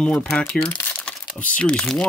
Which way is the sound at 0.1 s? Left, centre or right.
Centre.